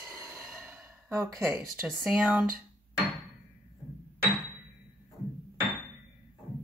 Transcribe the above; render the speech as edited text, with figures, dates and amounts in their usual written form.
Okay, so sound.